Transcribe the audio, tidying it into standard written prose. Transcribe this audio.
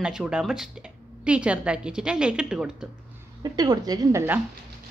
ചൂടാകുമ്പോൾ തീ ചെറുതാക്കി വെച്ചിട്ട് അതിലേക്ക് ഇട്ട് കൊടുത്തു. ഇട്ട് കൊടുത്തിട്ടുണ്ടല്ലോ.